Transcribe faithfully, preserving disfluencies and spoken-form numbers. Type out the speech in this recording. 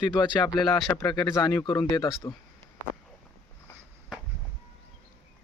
अस्तित्वाची आपल्याला अशा प्रकारे जाणीव करून देत असतो.